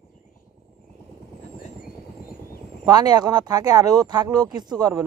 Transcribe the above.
পানি এখন আর থাকে, আর ও থাকলেও কিচ্ছু করবে না।